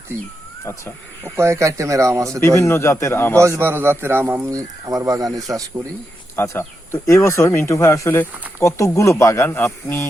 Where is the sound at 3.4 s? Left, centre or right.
Right.